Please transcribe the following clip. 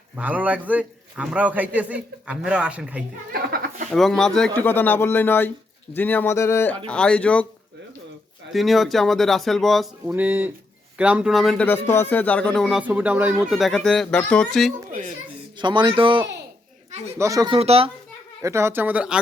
ভালো লাগছে, আমরাও খাইতেছি, আপনারাও আসেন খাইতে। এবং মাঝে একটি কথা না বললেই নয়, যিনি আমাদের আয়োজক তিনি হচ্ছে আমাদের রাসেল বস। উনি ক্যারাম টুর্নামেন্টে ব্যস্ত আছে, যার কারণে ওনার ছবিটা আমরা এই মুহূর্তে দেখাতে ব্যর্থ হচ্ছি। সম্মানিত দর্শক শ্রোতা, এটা হচ্ছে আমাদের।